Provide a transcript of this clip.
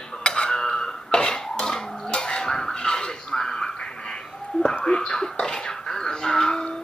7 ដុំគេថែមបានមួយដុំវាស្មើនឹងមួយកេះហ្នឹងឯងដល់ពេលចុះទៅនៅសល់។